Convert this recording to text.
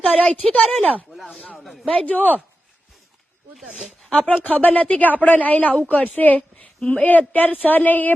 કર્યો, અહીંથી કર્યો ને ભાઈ. જો, આપણને ખબર નથી કે આપણને આઈને આવું કરશે. એ અત્યારે સર નહીં એ.